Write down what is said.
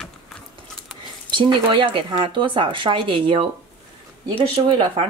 平底锅要给它多少刷一点油，一个是为了防